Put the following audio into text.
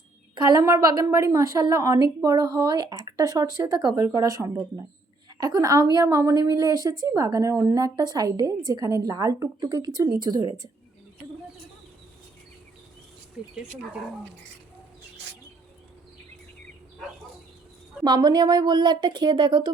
খালাম্মার বাগান বাড়ি মাশাআল্লাহ অনেক বড় হয়, একটা শর্টসে তা কভার করা সম্ভব নয়। এখন আমি আর মামনি মিলে এসেছি বাগানের অন্য একটা সাইডে, যেখানে লাল টুকটুকে কিছু লিচু ধরেছে। মামনি আমায় বললো একটা খেয়ে দেখো তো।